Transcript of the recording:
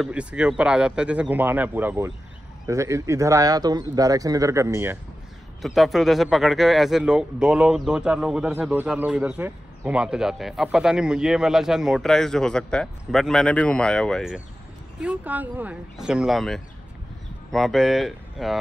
इसके ऊपर आ जाता है, जैसे घुमाना है पूरा गोल, जैसे इधर आया तो डायरेक्शन इधर करनी है, तो तब फिर उधर से पकड़ के ऐसे लोग, दो चार लोग उधर से, दो चार लोग इधर से घुमाते जाते हैं। अब पता नहीं ये वाला शायद मोटराइज्ड हो सकता है, बट मैंने भी घुमाया हुआ है ये। क्यों, कहाँ घुमाया? शिमला में, वहाँ पे।